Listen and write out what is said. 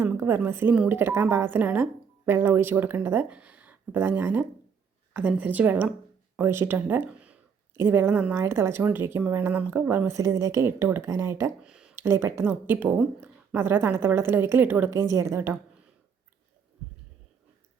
നമുക്ക് വെർമസിലി മൂടി കിടക്കാൻ പാകത്തിനാണ് വെള്ളം ഒഴിച്ച് കൊടുക്കേണ്ടത്. അപ്പോൾ അതാ ഞാൻ അതനുസരിച്ച് വെള്ളം ഒഴിച്ചിട്ടുണ്ട്. ഇത് വെള്ളം നന്നായിട്ട് തിളച്ചുകൊണ്ടിരിക്കുമ്പോൾ വേണം നമുക്ക് വെർമസിലി ഇതിലേക്ക് ഇട്ട് കൊടുക്കാനായിട്ട്, അല്ലെങ്കിൽ പെട്ടെന്ന് ഒട്ടിപ്പോവും. മാത്രമല്ല തണുത്ത വെള്ളത്തിൽ ഒരിക്കലും ഇട്ട് കൊടുക്കുകയും ചെയ്യരുത് കേട്ടോ.